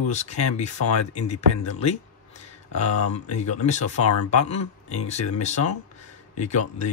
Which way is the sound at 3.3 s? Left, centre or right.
Left.